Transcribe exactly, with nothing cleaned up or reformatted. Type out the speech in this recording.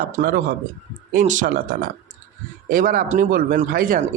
আপনারও হবে ইনশাআল্লাহ তাআলা। এবার আপনি বলবেন, ভাইজান।